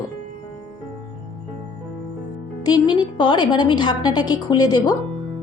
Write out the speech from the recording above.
3 minute পর এবার আমি ঢাকনাটাকে খুলে দেব।